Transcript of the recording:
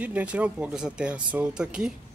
Né? Tirar um pouco dessa terra solta aqui.